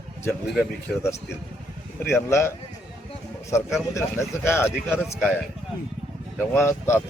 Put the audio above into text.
जंगली रमी खेळत असतील, तर यांना सरकारमध्ये राहण्याचं काय अधिकारच काय आहे? तेव्हा आता.